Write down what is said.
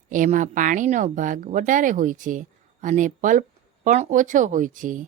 એમાં પાણીનો ભાગ વધારે હોય છે અને પલ્પ પણ ઓછો હોય છે.